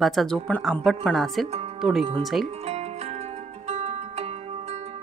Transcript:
जो पण आंबटपणा असेल तो निघून जाईल.